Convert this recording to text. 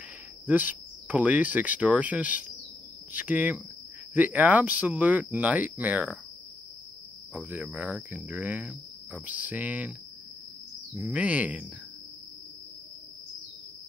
This police extortion scheme, the absolute nightmare of the American dream, obscene, mean.